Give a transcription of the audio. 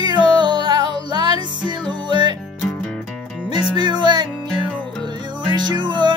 It all outline and silhouette. Miss me when you wish you were.